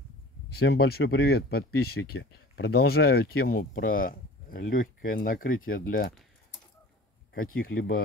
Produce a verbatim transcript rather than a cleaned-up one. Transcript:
Всем большой привет, подписчики! Продолжаю тему про легкое накрытие для каких-либо.